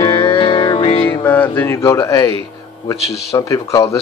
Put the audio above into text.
Carry my, then you go to A, which is some people call this.